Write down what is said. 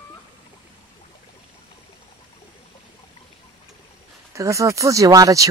这个是自己挖的。